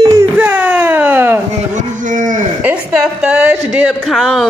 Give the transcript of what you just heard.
What is that? It's the fudge dip cone.